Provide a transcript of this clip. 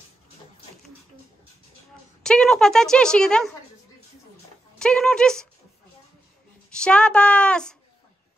ཁྲིག་ནོག་པ་ད་ཅི་ཞིག་དང་། ཁྲིག་ནོག་བྲིས། ཤ་བཱས།